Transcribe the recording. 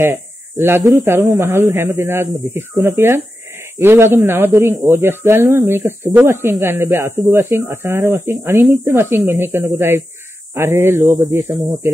ලදරු තරුණ මහලු හැම දෙනාගේම දෙතිස් කුණපයක්. ඒ වගේම නවදොරින් ඕජස් ගන්නවා. මේක සුභ වශයෙන් ගන්න බෑ. අසුභ වශයෙන්, අසාර වශයෙන්, අනිමිත්ත වශයෙන් මෙනෙහි කරනකොටයි අර ලෝභ ද්වේෂ මෝහ.